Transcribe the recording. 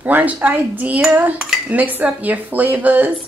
Brunch idea, mix up your flavors.